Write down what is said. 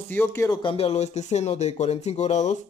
Si yo quiero cambiarlo este seno de 45 grados,